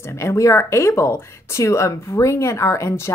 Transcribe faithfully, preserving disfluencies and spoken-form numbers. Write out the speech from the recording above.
And we are able to um, bring in our angelic